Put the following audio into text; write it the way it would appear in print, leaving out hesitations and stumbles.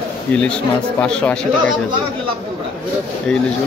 ইলিশ মাছ 580 টাকা কেজি। এই ইলিশগুলো।